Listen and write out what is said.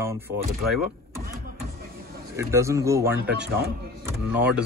Down for the driver. It doesn't go one touch down, nor does